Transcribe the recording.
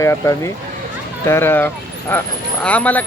आता मी. तर आम्हाला.